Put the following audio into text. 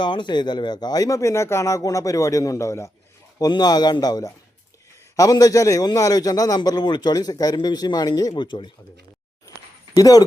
ഇതാണ് ചെയ്താൽ വേക്ക. അയിമ പിന്നെ കാണാ കൂണ പരിപാടിയൊന്നും ഉണ്ടാവില്ല, ഒന്നും ആകാൻ ഉണ്ടാവില്ല. അപ്പം എന്താ വെച്ചാലേ ഒന്ന് ആലോചിച്ചണ്ട, നമ്പറിൽ വിളിച്ചോളി. കരിമ്പ് മെഷീൻ ആണെങ്കിൽ വിളിച്ചോളി. ഇത്.